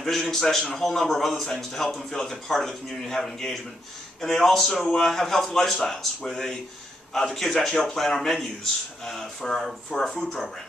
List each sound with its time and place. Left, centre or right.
0.0 s a man's voice: centre